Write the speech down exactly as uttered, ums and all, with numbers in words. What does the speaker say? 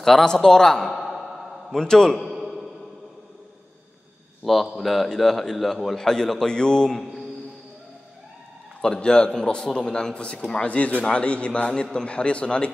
Sekarang satu orang muncul. Allahu la ilaha illa huwal hayyul qayyum. Qad ja'akum rasulun min anfusikum azizun 'alaihi ma anittum harisun 'alaikum.